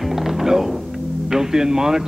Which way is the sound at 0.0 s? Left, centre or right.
Centre.